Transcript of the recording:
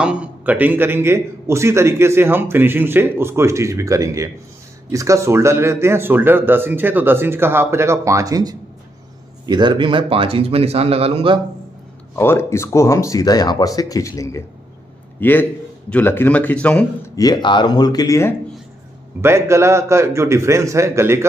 हम कटिंग करेंगे उसी तरीके से हम फिनिशिंग से उसको स्टिच भी करेंगे। इसका शोल्डर ले लेते हैं। शोल्डर 10 इंच है तो 10 इंच का हाफ हो जाएगा 5 इंच। इधर भी मैं 5 इंच में निशान लगा लूंगा और इसको हम सीधा यहाँ पर से खींच लेंगे। ये जो लकीर मैं खींच रहा हूँ ये आर्म होल के लिए है। बैक गला का जो डिफरेंस है गले का।